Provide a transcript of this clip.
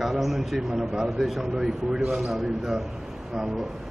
కాలం నుంచి మన భారతదేశంలో ఈ కోవిడ్ వలన వివిధ